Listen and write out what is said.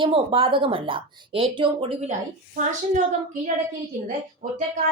നിയമവും ബാധകമല്ല. ഏറ്റവും ഒടുവിലായി ഫാഷൻ ലോകം കീഴടക്കിയിരിക്കുന്നത്.